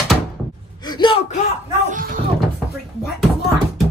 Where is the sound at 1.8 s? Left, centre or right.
Right.